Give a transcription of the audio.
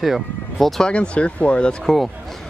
Too. Volkswagen Surfboard, that's cool.